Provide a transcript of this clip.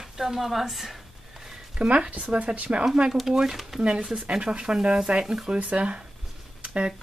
Da mal was gemacht. Sowas hatte ich mir auch mal geholt. Und dann ist es einfach von der Seitengröße.